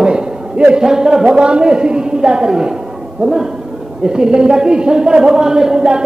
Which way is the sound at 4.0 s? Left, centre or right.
Right.